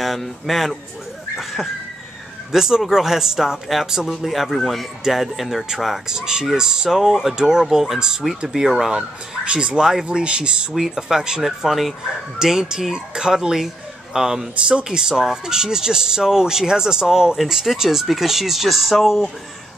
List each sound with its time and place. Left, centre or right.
0.0 s speech: centre
1.3 s a sound: centre
2.5 s speech: centre
6.0 s speech: centre
9.4 s speech: right
10.7 s speech: centre